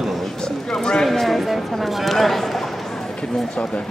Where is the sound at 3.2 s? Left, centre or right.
Left.